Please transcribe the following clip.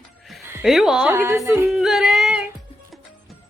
ए वा, किती सुंदर आहे.